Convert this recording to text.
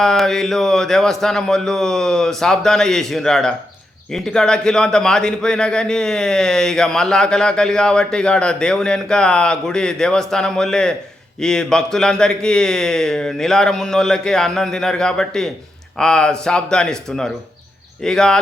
వీళ్ళు దేవస్థానం వాళ్ళు సాబ్దాన చేసిండ్రు. ఆడ ఇంటికాడ కిలో అంత మా తినిపోయినా కానీ ఇక మళ్ళీ ఆకలి ఆకలి కాబట్టి ఇక ఆడ దేవుని వెనుక ఆ గుడి దేవస్థానం వాళ్ళే ఈ భక్తులందరికీ నిలారం ఉన్నోళ్ళకి అన్నం తినరు కాబట్టి ఆ సాబ్దానిస్తున్నారు. ఇక.